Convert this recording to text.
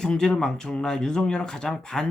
경제를 망쳤나? 윤석열은 가장 반.